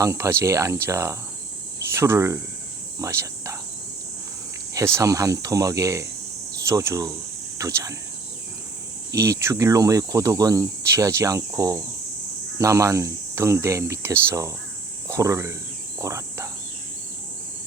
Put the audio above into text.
방파제에 앉아 술을 마셨다. 해삼 한 토막에 소주 두 잔. 이 죽일 놈의 고독은 취하지 않고 나만 등대 밑에서 코를 골았다.